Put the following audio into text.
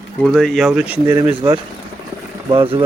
Burada yavru çinlerimiz var. Bazıları